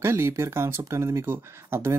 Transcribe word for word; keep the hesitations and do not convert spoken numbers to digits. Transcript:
Okay, leap year concept అనేది మీకు అర్థమైంది.